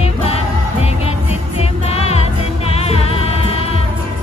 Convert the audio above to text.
Dengan.